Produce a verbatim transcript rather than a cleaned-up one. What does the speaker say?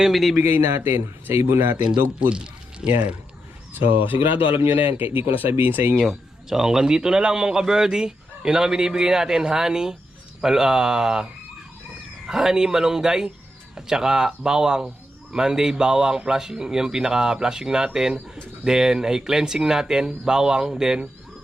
Yung binibigay natin sa ibon natin, dog food. Yan. So, sigurado alam nyo na yan, kahit di ko na sabihin sa inyo. So, hanggang dito na lang mga ka-birdie. Yun lang ang binibigay natin, honey, mal, ah, honey, malunggay, at saka bawang. Monday, bawang, flushing, yung pinaka-flushing natin. Then, ay cleansing natin, bawang, then.